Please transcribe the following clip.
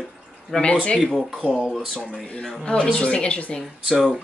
Romantic? Most people call a soulmate, you know? Oh, interesting, interesting. So.